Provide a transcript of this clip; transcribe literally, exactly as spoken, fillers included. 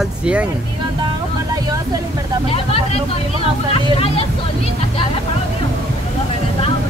Al cien. Andábamos con la Jocelyn, ¿verdad? Porque nosotros fuimos a salir. Calles solitas, que había parado.